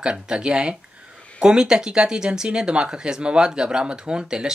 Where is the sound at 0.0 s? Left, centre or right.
Right.